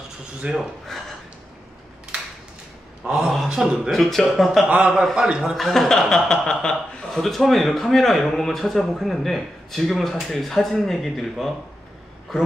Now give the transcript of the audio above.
저 주세요. 아, 미쳤는데? 좋죠. 아, 빨리 빨리 하세요. 빨리. 저도 처음에 이런 카메라 이런 것만 찾아보고 했는데 지금은 사실 사진 얘기들과 그런.